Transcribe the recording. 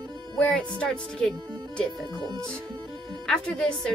Where it starts to get difficult. After this,